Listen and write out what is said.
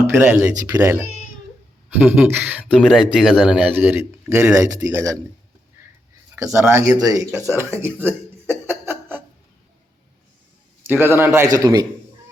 फिरायला जायची, फिरायला. तुम्ही राहायचं तिघा जणांनी आज घरी, घरी राहायचं तिघा जणांनी. कसा राग येतोय, कसा राग येतोय. तिघा जणांनी राहायचं तुम्ही.